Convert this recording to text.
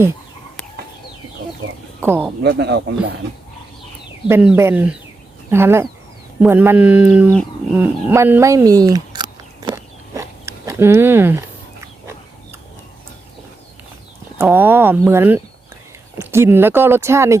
กรอบ รสมันออกหวาน แบนๆนะคะและเหมือนมันไม่มี อ๋อ เหมือนกลิ่นแล้วก็รสชาติใน